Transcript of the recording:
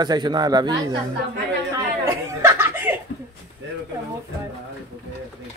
Decepcionada la vida.